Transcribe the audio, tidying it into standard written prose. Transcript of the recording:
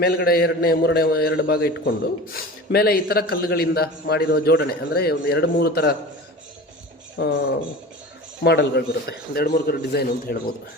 ಮೇಲ್ಗಡೆ ಎರಡನೇ ಮೂರನೇ ಎರಡು ಭಾಗ ಇಟ್ಕೊಂಡು ಮೇಲೆ ಈ ಥರ ಕಲ್ಲುಗಳಿಂದ ಮಾಡಿರೋ ಜೋಡಣೆ, ಅಂದರೆ ಒಂದು ಎರಡು ಮೂರು ಥರ ಮಾಡಲ್ಗಳು ಬರುತ್ತೆ, ಒಂದು ಎರಡು ಮೂರು ಥರ ಡಿಸೈನ್ ಅಂತ ಹೇಳ್ಬೋದು.